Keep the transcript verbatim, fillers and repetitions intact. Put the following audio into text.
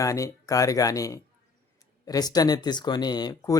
కానీ కారు కానీ రెస్ట్ అనేది తీసుకొని కూల్.